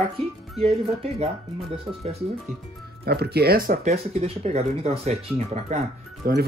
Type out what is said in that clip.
Aqui, e aí ele vai pegar uma dessas peças aqui, tá? Porque essa peça que deixa pegada, ele tem uma setinha para cá, então ele